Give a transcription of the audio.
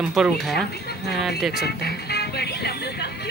Temper उठाया, देख सकते हैं।